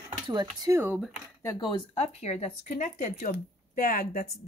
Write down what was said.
to a tube that goes up here that's connected to a bag that's